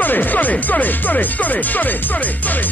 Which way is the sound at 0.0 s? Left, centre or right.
Left.